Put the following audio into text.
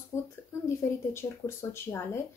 În diferite cercuri sociale.